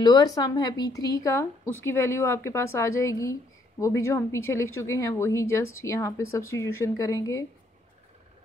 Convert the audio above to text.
Lower sum है P3 का, उसकी वैल्यू आपके पास आ जाएगी, वो भी जो हम पीछे लिख चुके हैं वही जस्ट यहाँ पे सब्सटीट्यूशन करेंगे।